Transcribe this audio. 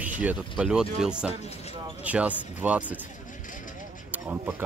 Этот полет длился час 20. Он пока.